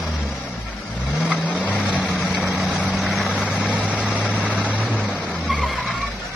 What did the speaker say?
(no speech)